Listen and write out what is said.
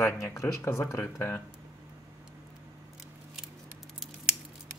Задняя крышка закрытая.